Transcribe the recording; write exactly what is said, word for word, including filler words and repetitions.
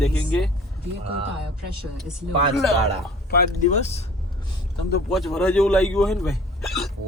દેખેંગે. Vehicle tire pressure is low. પાંચ દાડા. પાંચ દિવસ. તમ તો પાંચ વર્ષ જેવું લાગી ગયું હોય ને ભાઈ.